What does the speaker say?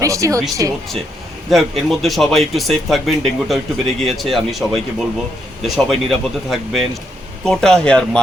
বৃষ্টি হচ্ছে। যাই হোক, এর মধ্যে সবাই একটু সেফ থাকবেন। ডেঙ্গুটাও একটু বেড়ে গিয়েছে। আমি সবাইকে বলবো যে সবাই নিরাপদে থাকবেন। কোটা হেয়ার।